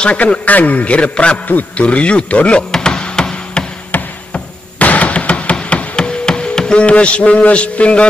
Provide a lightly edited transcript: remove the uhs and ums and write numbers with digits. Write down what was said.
Saken anggir Prabu Duryudana. Mingus-mingus pindha.